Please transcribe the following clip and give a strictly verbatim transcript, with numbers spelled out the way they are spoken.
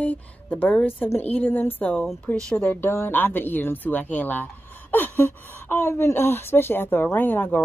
The birds have been eating them, so I'm pretty sure they're done. I've been eating them too, I can't lie. I've been, uh, especially after a rain, I go